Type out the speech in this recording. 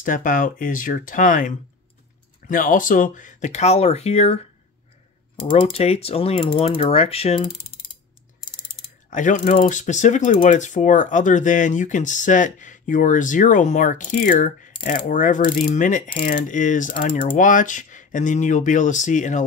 Step out is your time. Now also the collar here rotates only in one direction. I don't know specifically what it's for other than you can set your zero mark here at wherever the minute hand is on your watch, and then you'll be able to see an